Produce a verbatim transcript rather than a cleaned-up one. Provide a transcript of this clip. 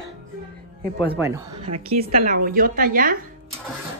Y pues bueno, aquí está la ollota ya.